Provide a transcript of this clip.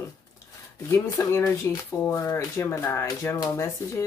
Give me some energy for Gemini. General messages.